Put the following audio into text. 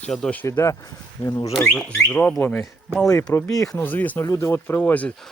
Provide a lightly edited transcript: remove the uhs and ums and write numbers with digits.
Ще дощ іде, він вже зроблений. Малий пробіг, ну, звісно, люди от привозять.